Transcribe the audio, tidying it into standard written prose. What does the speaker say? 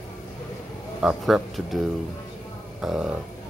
I prepped to do.